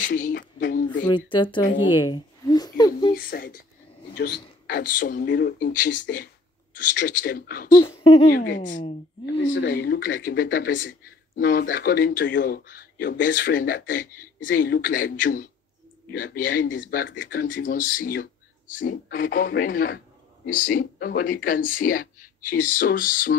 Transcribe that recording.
Bone there. Fritoto here. Your knee side, you just add some little inches there to stretch them out. You get, I mean, so that you look like a better person. Not according to your best friend that time. He said you look like June. You are behind his back, they can't even see you. See, I'm covering her. You see, nobody can see her. She's so small.